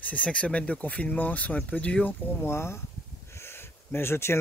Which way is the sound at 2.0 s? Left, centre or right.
Left.